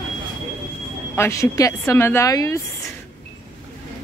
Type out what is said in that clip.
I should get some of those.